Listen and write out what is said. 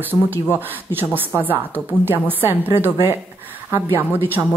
Questo motivo, diciamo, sfasato. Puntiamo sempre dove abbiamo, diciamo,